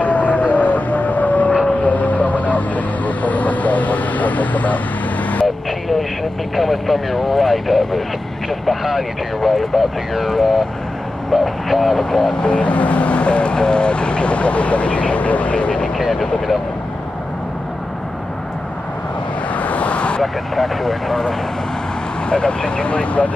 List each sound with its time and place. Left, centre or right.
0.0 s siren: left
1.7 s vehicle: left
6.5 s speech: centre
12.0 s speech: centre
12.4 s speech: left
15.5 s vehicle: left
16.0 s speech: centre
19.5 s vehicle: left
20.5 s speech: centre
22.3 s speech: left